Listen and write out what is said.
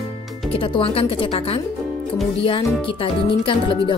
Kita tuangkan ke cetakan, kemudian kita dinginkan terlebih dahulu.